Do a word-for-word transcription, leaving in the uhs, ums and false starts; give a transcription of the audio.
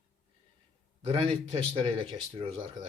Granit testereyle kestiriyoruz arkadaşlar.